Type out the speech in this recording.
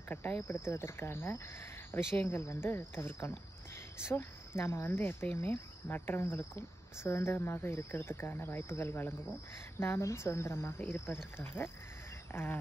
கட்டாயப்படுத்துவதற்கான விஷயங்கள் வந்து தவிர்க்கணும். ஸோ நாம் வந்து எப்பயுமே மற்றவங்களுக்கும் சுதந்திரமாக இருக்கிறதுக்கான வாய்ப்புகள் வழங்குவோம். நாமளும் சுதந்திரமாக இருப்பதற்காக.